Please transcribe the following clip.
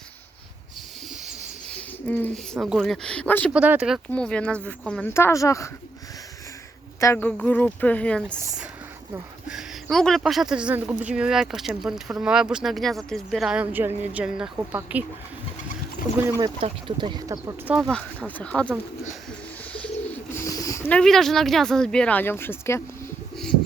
Ogólnie. Możecie podawać, tak jak mówię, nazwy w komentarzach tego grupy, więc no. W ogóle pasiaty za niedługo będzie miał jajka, chciałem poinformować, bo już na gniazda tutaj zbierają dzielnie, dzielne chłopaki. Ogólnie moje ptaki tutaj, ta pocztowa, tam se chodzą. No jak widać, że na gniazda zbierają wszystkie.